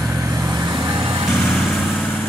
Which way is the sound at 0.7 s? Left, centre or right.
Right.